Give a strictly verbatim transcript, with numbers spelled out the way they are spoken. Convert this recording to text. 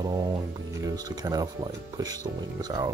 And be used to kind of like push the wings out.